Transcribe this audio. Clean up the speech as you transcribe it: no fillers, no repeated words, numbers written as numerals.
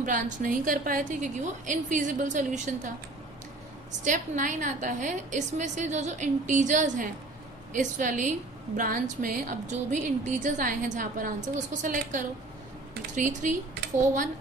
Branch नहीं कर पाए थे क्योंकि वो इनफीजिबल सॉल्यूशन था। स्टेप 9 आता है, इसमें से जो जो इंटीजर्स हैं इस वाली ब्रांच में, अब जो भी इंटीजर्स आए हैं जहाँ पर आंसर, उसको सेलेक्ट करो। 3 3 4 1।